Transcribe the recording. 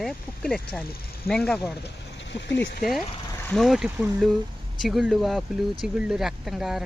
పుక్కులిచ్చాలి, మింగకూడదు. పుక్కులిస్తే నోటి పుళ్ళు, చిగుళ్ళు వాపులు, చిగుళ్ళు రక్తం.